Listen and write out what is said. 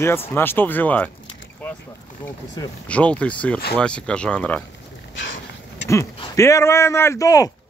На что взяла? Паста, желтый сыр. Желтый сыр, классика жанра. Первая на льду!